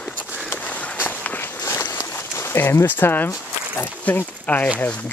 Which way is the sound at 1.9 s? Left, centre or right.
Left.